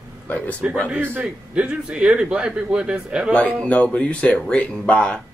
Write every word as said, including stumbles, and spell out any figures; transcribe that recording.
Like, it's some brothers. Do you think? Did you see any black people in this at all? Like, no, but you said written by.